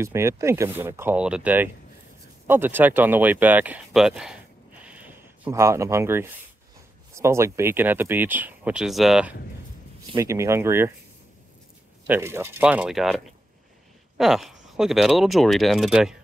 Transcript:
Excuse me, I think I'm gonna call it a day. I'll detect on the way back, but I'm hot and I'm hungry. It smells like bacon at the beach, which is making me hungrier. There we go. Finally got it. Ah, look at that, a little jewelry to end the day.